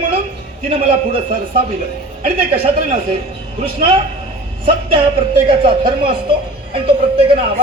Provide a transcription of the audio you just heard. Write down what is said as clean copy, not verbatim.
म्हणून तिनं मला पुढं सरसाविलं आणि ते कशातरी नसेल. कृष्णा, सत्य हा प्रत्येकाचा धर्म असतो आणि तो प्रत्येकानं.